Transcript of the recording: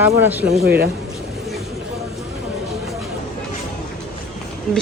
আবার আসলাম ঘুরে।